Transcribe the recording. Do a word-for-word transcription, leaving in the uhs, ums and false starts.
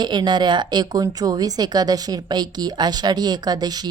येणाऱ्या एकूण चोवीस एकादशीपैकी आषाढी एकादशी.